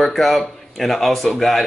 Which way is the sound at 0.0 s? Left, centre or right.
Centre.